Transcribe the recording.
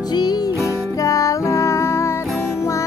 De calar uma.